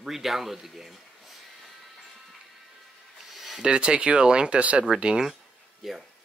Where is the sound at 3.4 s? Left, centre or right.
Centre.